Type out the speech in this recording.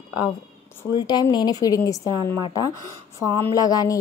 Full time నేనే feeding ఇస్తున్నాను అనమాట. ఫామ్లా కానీ.